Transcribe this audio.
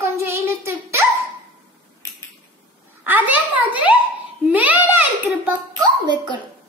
கொஞ்சம் இழுத்துட்டு அதே மாதிரி மேல இருக்கிற பக்கம் வைக்கணும்.